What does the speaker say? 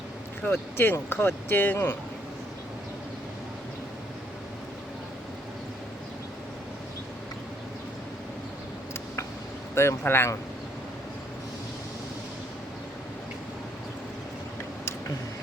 โคตรจึ้ง โคตรจึ้ง เติมพลัง